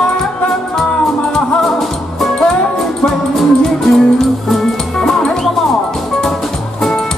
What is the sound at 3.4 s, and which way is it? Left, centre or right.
Music, centre.